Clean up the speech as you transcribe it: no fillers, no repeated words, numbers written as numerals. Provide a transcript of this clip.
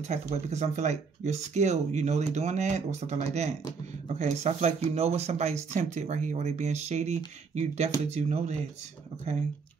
Type of way, because I feel like your skill, you know they doing that or something like that. Okay, so I feel like you know when somebody's tempted right here or they being shady. You definitely do know that, okay?